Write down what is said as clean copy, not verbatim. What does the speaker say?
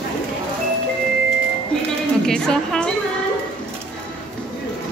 Okay, so how?